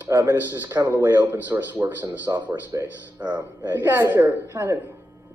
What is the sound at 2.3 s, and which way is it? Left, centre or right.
Speech, right.